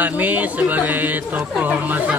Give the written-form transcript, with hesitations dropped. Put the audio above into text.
Kami sebagai tokoh masyarakat.